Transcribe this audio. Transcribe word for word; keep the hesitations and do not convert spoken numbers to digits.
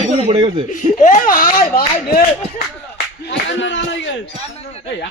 পড়ে গেছে। এ ভাই ভাই নে।